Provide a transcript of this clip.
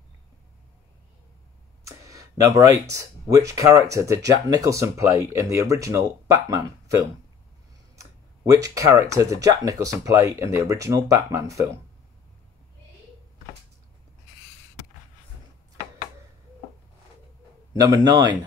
Number 8. Which character did Jack Nicholson play in the original Batman film? Which character did Jack Nicholson play in the original Batman film? Number 9.